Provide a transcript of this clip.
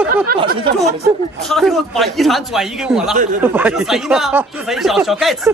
他就把遗产转移给我了。是谁呢？就谁小小盖茨。